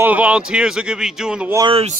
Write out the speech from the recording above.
All the volunteers are going to be doing the waters.